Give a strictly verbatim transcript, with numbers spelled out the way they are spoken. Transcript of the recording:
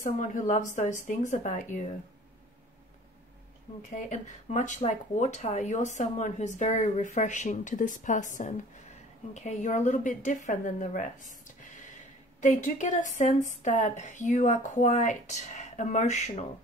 Someone who loves those things about you. Okay, and much like water, you're someone who's very refreshing to this person. Okay, you're a little bit different than the rest. They do get a sense that you are quite emotional.